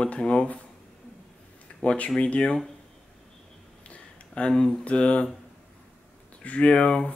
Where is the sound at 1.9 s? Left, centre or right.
Left.